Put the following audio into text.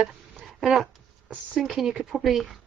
And I was thinking you could probably